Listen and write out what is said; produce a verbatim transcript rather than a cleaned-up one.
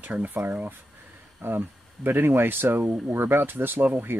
Turn the fire off. Um, but anyway, so we're about to this level here.